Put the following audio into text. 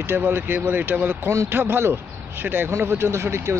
এটা ভালো, কে বলে এটা ভালো, কোনটা ভালো সেটা এখনও পর্যন্ত সঠিক কেউ।